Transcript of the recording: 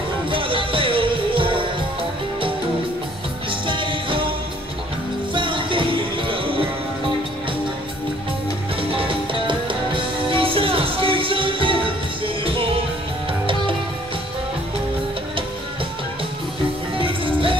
My brother fell in war. He staggered home, found me in the door. He said, our skirts aren't mirrors anymore. It makes us